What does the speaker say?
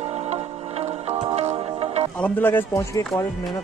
अल्हम्दुलिल्लाह गाइस पहुंच गए कॉलेज। मैंने।